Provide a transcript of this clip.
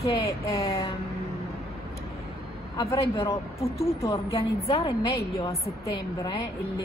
Che avrebbero potuto organizzare meglio a settembre.